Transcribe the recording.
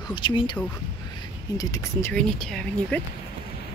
Хөгжмийн төв энд байдаг гэсэн Trinity Avenue гэдэг.